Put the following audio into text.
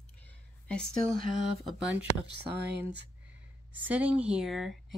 I still have a bunch of signs sitting here.